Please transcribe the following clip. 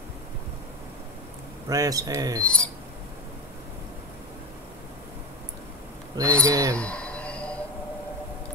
Press A. Play game.